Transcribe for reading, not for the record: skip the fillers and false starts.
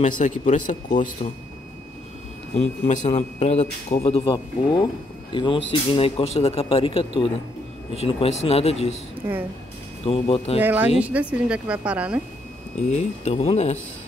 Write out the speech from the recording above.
Começar aqui por essa costa, ó. Vamos começar na Praia da Cova do Vapor e vamos seguindo aí Costa da Caparica toda. A gente não conhece nada disso. É. Então vou botar E aí lá a gente decide onde é que vai parar, né? E então vamos nessa.